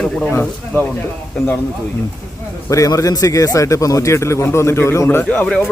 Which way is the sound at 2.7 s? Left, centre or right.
Left.